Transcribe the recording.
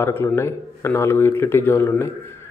పార్కులు ఉన్నాయి. 4 యూటిలిటీ జోన్లు ఉన్నాయి.